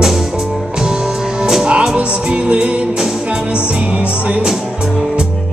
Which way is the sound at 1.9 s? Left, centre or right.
Right.